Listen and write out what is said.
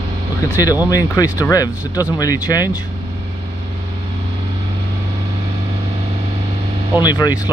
We can see that when we increase the revs, it doesn't really change. Only very